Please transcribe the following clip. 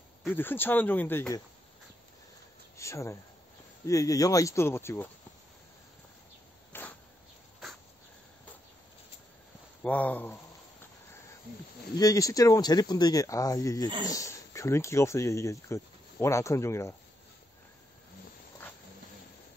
이것도 흔치 않은 종인데 이게 희한해. 이게 영하 20도도 버티고. 와우. 이게 실제로 보면 제일 이쁜데 이게 별로 인기가 없어. 이게 그 원 안 크는 종이라.